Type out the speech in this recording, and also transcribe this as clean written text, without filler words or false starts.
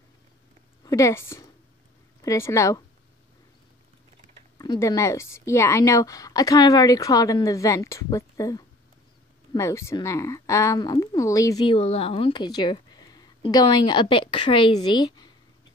Who this? Who this? Hello. The mouse. Yeah, I know. I kind of already crawled in the vent with the mouse in there. I'm gonna leave you alone because you're going a bit crazy.